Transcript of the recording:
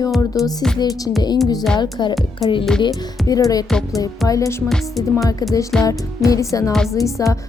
Sizler için de en güzel kareleri bir araya toplayıp paylaşmak istedim arkadaşlar. Melisa Nazlı ise